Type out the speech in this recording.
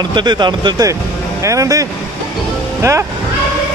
തണുത്തിട്ട് തണുത്തിട്ട് എങ്ങനെയുണ്ട്? ഏ?